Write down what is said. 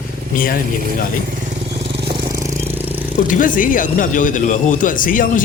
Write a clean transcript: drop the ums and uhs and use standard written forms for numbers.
မြင်ရတဲ့မြင်ကွင်းကလေဟိုဒီဘက်ဈေးတွေကခုနပြောခဲ့တယ်လို့ပဲဟိုသူကဈေးရောက်လို့။